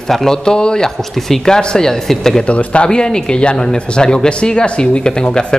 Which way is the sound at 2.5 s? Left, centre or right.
Left.